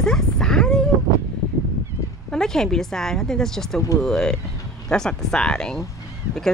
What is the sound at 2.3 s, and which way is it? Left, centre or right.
Speech, centre.